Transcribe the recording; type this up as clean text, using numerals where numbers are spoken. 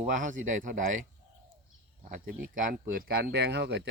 ว่าเฮาสิได้เท่าใด อาจจะมีการเปิดการแบ่ง เฮาก็จะ